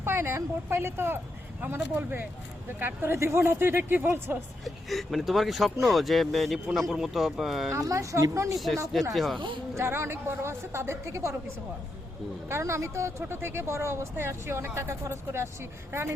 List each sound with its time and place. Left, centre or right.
0.0 s a woman's voice: right
4.6 s speech: centre
7.8 s a woman's voice: right
8.5 s speech: centre
9.7 s a woman's voice: right